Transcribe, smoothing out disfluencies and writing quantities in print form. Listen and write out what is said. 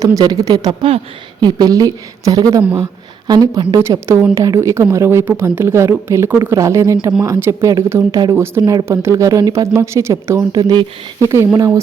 జరిగితే తప్ప ఈ పెళ్ళి జరగదమ్మా అని పండు చెప్తూ ఉంటాడు. ఇక మరోవైపు పంతులు గారు పెళ్లి కొడుకు రాలేదేంటమ్మా అని చెప్పి అడుగుతూ ఉంటాడు. వస్తున్నాడు పంతులు గారు అని పద్మాక్షి చెప్తూ ఉంటుంది. ఇక యమున.